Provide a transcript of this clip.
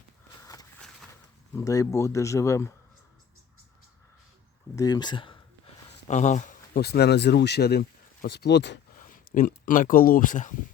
Дай Бог, доживем. Дивимося. Ага, ось, мабуть, зірву ще один ось плод. Він наколовся.